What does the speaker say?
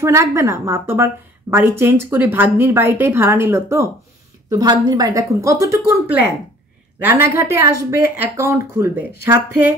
রাখবে না, মা তো আবার বাড়ি চেঞ্জ করে ভাগ্নির বাড়িটাই ভাড়া নিল। তো ভাগ্নির বাড়ি দেখুন কতটুকুন প্ল্যান, রানাঘাটে আসবে, অ্যাকাউন্ট খুলবে, সাথে।